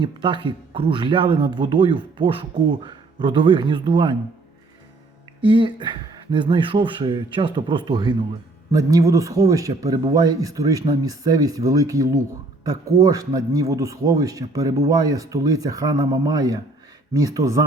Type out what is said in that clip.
Птахи кружляли над водою в пошуку родових гніздувань і, не знайшовши, часто просто гинули. На дні водосховища перебуває історична місцевість Великий Луг. Також на дні водосховища перебуває столиця хана Мамая, місто.